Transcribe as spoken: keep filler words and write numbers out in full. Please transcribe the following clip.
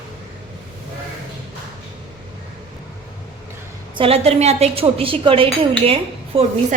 चला तर मी आता एक छोटीशी कढई ठेवली आहे फोडणीसाठी.